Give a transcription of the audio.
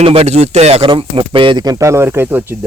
బట్టి చూస్తే ఎకరం 35 క్వింటాల వరకు అయితే వచ్చింది.